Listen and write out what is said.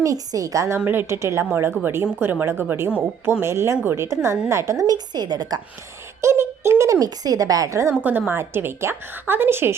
Mix ചെയ്യുക. നമ്മൾ ഇട്ടിട്ടുള്ള മുളക് പൊടിയും കുരുമുളക് പൊടിയും ഉപ്പും എല്ലാം കൂടിയിട്ട് നന്നായിട്ടൊന്ന് മിക്സ് ചെയ്തെടുക്കാം. ഇനി ഇങ്ങനെ മിക്സ് ചെയ്ത ബാറ്റർ നമുക്കൊന്ന് മാറ്റി വയ്ക്കാം. അതിനുശേഷം